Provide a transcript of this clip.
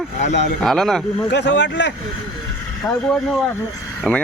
आला ना. कसं वाटलं? काय गोड नाही वाटलं. मग.